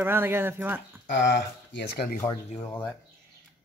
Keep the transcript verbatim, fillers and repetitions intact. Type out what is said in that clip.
Around again if you want. Uh, yeah, it's gonna be hard to do all that.